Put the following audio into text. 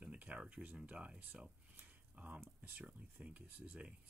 Than the characters in Dai. So I certainly think this is a